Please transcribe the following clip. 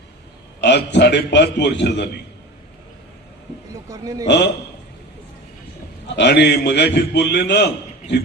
आज 5.5 वर्ष झाली. हा, आणि मगाशीच बोलले ना.